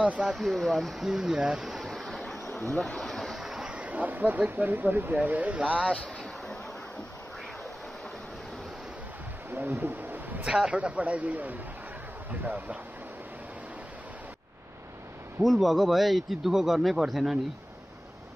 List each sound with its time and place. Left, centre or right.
0.0 s speech: right
0.3 s a man's voice: centre
1.7 s waves: centre
2.1 s a sound: centre; by 5.1 s right
5.2 s a man's voice: right
9.5 s a sound: right
10.4 s a man's voice: centre
15.4 s a man's voice: centre